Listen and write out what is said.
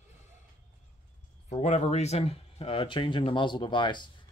For whatever reason, changing the muzzle device.